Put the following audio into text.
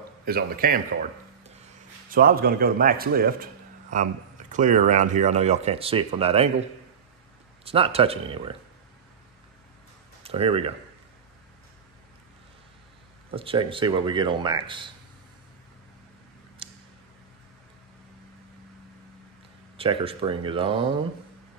Is on the cam card. So I was going to go to max lift. I'm clear around here. I know y'all can't see it from that angle. It's not touching anywhere. So here we go. Let's check and see what we get on max. Checker spring is on.